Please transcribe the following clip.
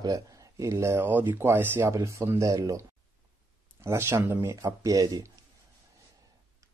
O di qua e si apre il fondello, lasciandomi a piedi.